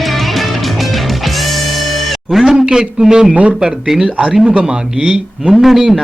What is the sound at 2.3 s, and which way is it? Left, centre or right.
Speech, centre.